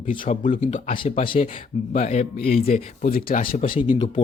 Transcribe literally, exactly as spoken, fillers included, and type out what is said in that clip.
সবগুলো কিন্তু আশেপাশে বা এই যে প্রজেক্টের আশেপাশেই কিন্তু।